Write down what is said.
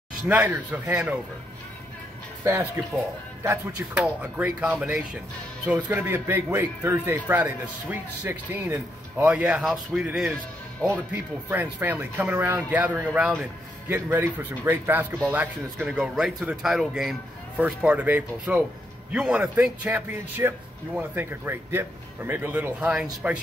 Snyder's of Hanover. Basketball. That's what you call a great combination. So it's going to be a big week, Thursday, Friday, the Sweet 16, and oh yeah, how sweet it is. All the people, friends, family coming around, gathering around, and getting ready for some great basketball action that's going to go right to the title game, first part of April. So you want to think championship, you want to think a great dip, or maybe a little Heinz spicy.